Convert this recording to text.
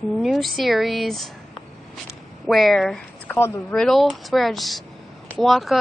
New series where it's called The Riddle. It's where I just walk up.